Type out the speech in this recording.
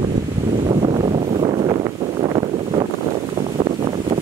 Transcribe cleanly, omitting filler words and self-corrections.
(no speech)